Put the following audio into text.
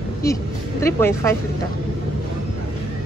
3.5 liter.